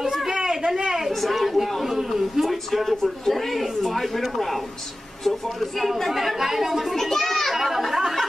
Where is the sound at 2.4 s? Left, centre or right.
Centre.